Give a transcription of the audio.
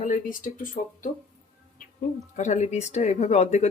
কাঁঠালের বীজটা একটু শক্ত, কাঁঠালের বীজটা এভাবে অর্ধেক।